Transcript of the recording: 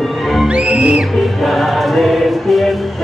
Música del tiempo.